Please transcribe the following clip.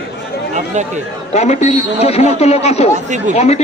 আপনাকে কমিটির যে সমস্ত লোক আছে, কমিটি।